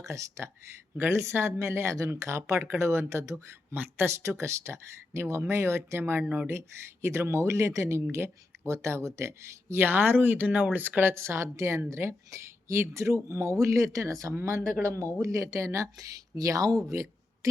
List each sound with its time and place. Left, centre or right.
0.0 s speech: right
0.9 s speech: right
6.5 s speech: right
11.1 s speech: right
16.9 s a sound: right